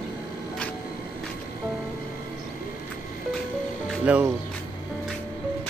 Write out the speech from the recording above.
Hello.